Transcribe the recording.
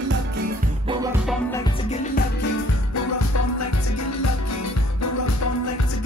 Lucky. We're up all night to get lucky. We're up all night to get lucky. We're up all night to